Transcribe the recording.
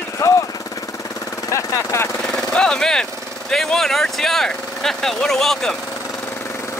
Oh man, day one RTR. What a welcome.